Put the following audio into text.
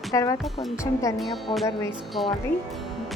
తర్వాత కొంచెం ధనియా పౌడర్ వేసుకోవాలి.